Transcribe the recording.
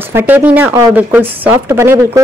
फटे भी ना और बिल्कुल सॉफ्ट बने, बिल्कुल।